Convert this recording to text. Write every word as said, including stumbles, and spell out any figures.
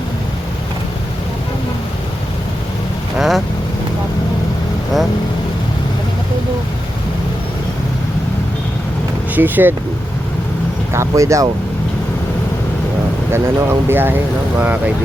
Ha? Ha? Kami matulog. She said, kapoy daw. Uh, ganun no ang biyahe, no, mga kaibigan.